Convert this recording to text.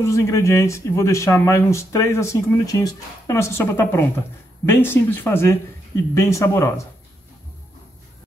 Os ingredientes e vou deixar mais uns 3 a 5 minutinhos e a nossa sopa está pronta. Bem simples de fazer e bem saborosa.